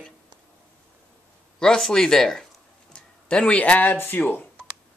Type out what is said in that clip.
Roughly there. Then we add fuel.